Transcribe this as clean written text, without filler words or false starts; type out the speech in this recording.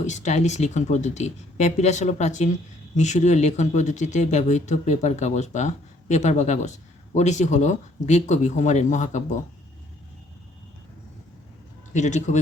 Stylish লিখন পদ্ধতি। Papyrus হলো প্রাচীন মিশরীয় লেখন পদ্ধতিতে ব্যবহৃত পেপার বা কাগজ। ওডিসি হলো গ্রিক কবি হোমারের মহাকাব্য। ভিডিওটি খুবই।